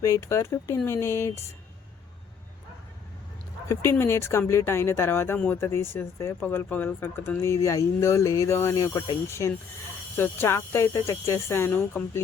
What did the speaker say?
Wait for 15 minutes. 15 minutes complete అయిన తర్వాత మూత తీసేస్తే పొగలు పొగలు కక్కుతుంది. ఇది అయిందో లేదో అని ఒక టెన్షన్. సో చాక్తో అయితే చెక్ చేశాను. కంప్లీట్.